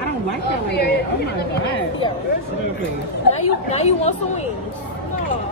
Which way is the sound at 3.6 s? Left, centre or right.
Centre.